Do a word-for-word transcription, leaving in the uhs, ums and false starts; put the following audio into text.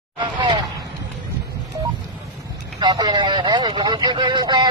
Copy.